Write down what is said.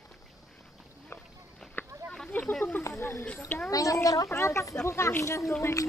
Tatakbo ka hanggang.